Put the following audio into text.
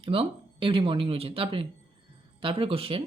এবং every morning রয়েছে। তারপরে কোশ্চেন।